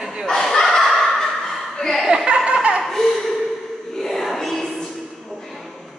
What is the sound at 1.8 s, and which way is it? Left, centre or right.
Chuckle, centre.